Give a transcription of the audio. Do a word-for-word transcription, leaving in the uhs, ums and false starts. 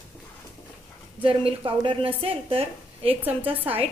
जर milk powder नसेल तर एक चमचा साय.